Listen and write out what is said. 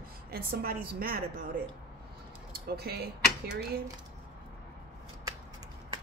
And somebody's mad about it. Okay, period.